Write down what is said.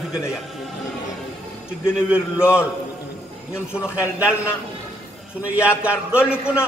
Fi gën a yàgg ci gën a wér lool. Ñun sunu xel dal na, sunu yaakaar dolliku na.